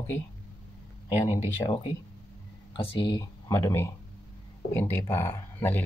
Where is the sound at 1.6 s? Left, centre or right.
Centre.